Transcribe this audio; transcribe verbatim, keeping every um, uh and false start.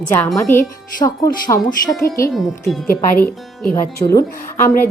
যা আমাদের সকল সমস্যা থেকে মুক্তি দিতে পারে। এবার চলুন আমরা।